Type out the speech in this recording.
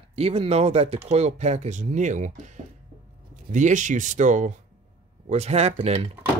Even though that the coil pack is new, the issue still was happening.